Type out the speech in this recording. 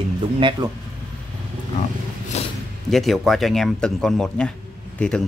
Nhìn đúng nét luôn. Đó. Giới thiệu qua cho anh em từng con một nhé. Thì thường.